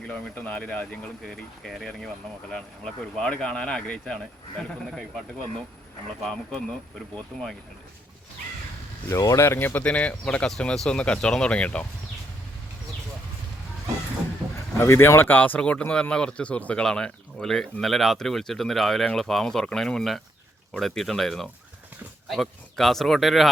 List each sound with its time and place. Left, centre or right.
0.0 s speech: centre
1.3 s speech: centre
9.0 s speech: left; by 11.9 s centre
14.8 s speech: left; by 23.5 s centre